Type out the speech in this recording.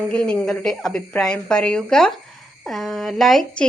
നിങ്ങളുടെ അഭിപ്രായം പറയുക. ലൈക്ക്.